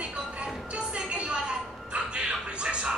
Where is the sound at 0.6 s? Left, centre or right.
Right.